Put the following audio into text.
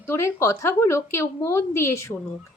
ভেতরের কথাগুলো কেউ মন দিয়ে শুনুক।